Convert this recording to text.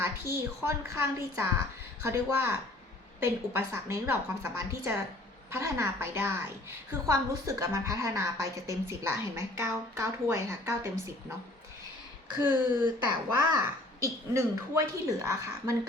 ที่ค่อนข้างที่จะเขาเรียกว่า เป็นอุปสรรคในเรื่องของความสัมพันธ์ที่จะพัฒนาไปได้ คือความรู้สึกอะมันพัฒนาไปจะเต็ม10ละเห็นไหม9 9ถ้วยค่ะ9เต็ม10เนาะ คือแต่ว่าอีกหนึ่งถ้วยที่เหลือค่ะ มัน